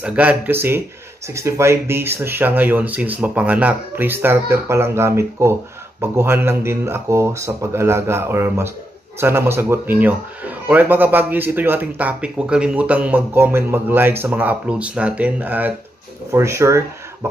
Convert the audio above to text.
Agad kasi 65 days na siya ngayon since mapanganak. Pre-starter pa lang gamit ko. Baguhan lang din ako sa pag-alaga or sana masagot ninyo. Alright mga kabagis, ito yung ating topic. Huwag kalimutang mag-comment, mag-like sa mga uploads natin at for sure,